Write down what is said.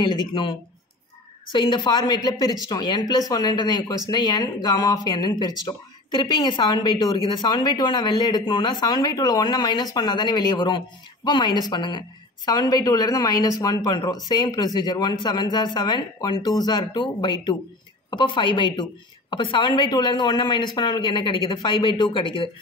எழுதிக்கணும். ஸோ இந்த ஃபார்மேட்டில் பிரிச்சிட்டோம். N plus ஒன்ன்றது equation N gamma of என்னன்னு பிரிச்சிட்டோம். திருப்பி இங்கே 7/2 இருக்குது. இந்த 7/2 நான் வெளில எடுக்கணும்னா 7/2வில் ஒன்னை மைனஸ் பண்ணால் தானே வெளியே வரும். அப்போ மைனஸ் பண்ணுங்கள். 7/2லேருந்து -1 பண்ணுறோம். Same procedure, 1 7 are 7, 1 2 are 2 by 2. அப்போ 5/2. அப்போ 7/2லேருந்து ஒன்னை மைனஸ் பண்ணால் நமக்கு என்ன கிடைக்குது? 5/2 கிடைக்குது.